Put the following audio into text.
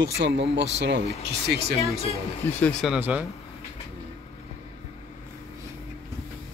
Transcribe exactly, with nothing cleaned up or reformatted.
To'qsondan boshlanadi, ikki yuz sakson ming so'm. ikki yuz sakson esan.